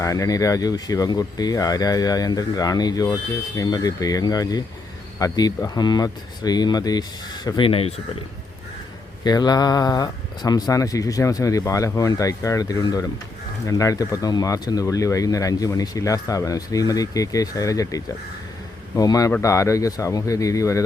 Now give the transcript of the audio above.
Antony Raju, Sivankutty, Arya Rajendran, Rani George, Shrimati Priyankaji, Adeeb Ahmed, Shrimati Shafeena Yusuf Ali. Kerala സംസ്ഥാന ശിശുക്ഷേമ സമിതി, Balabhavan, Thycaud, Thiruvananthapuram, 2019 March 1 വെള്ളി വൈകുന്നേരം 5 മണി ശിലാസ്ഥാപനം. Shrimati K K Shailaja teacher. ബഹുമാനപ്പെട്ട ആരോഗ്യ സാമൂഹ്യ നീതി വനിതാ.